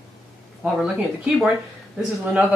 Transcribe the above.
While we're looking at the keyboard, this is Lenovo.